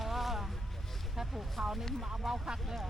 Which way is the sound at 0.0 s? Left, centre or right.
Centre.